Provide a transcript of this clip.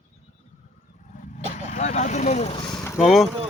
মামু।